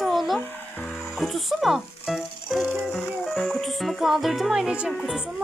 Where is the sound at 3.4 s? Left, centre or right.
Centre.